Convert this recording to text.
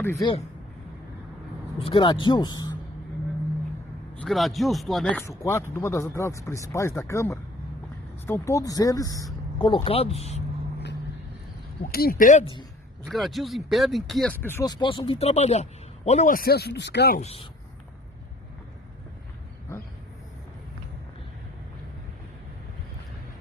Podem ver os gradils do anexo 4, de uma das entradas principais da Câmara, estão todos eles colocados, o que impede, os gradils impedem que as pessoas possam vir trabalhar. Olha o acesso dos carros.